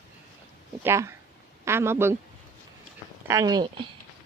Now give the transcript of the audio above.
จ้า มาเบิ่งทางนี้